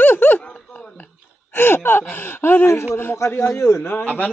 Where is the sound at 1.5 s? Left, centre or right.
Left.